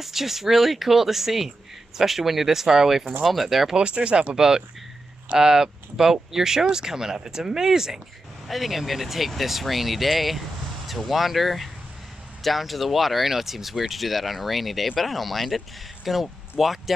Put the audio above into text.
It's just really cool to see, especially when you're this far away from home, that there are posters up about your shows coming up. It's amazing. I think I'm gonna take this rainy day to wander down to the water. I know it seems weird to do that on a rainy day, but I don't mind it. I'm gonna walk down.